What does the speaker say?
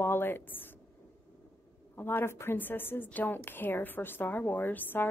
Wallets. A lot of princesses don't care for Star Wars.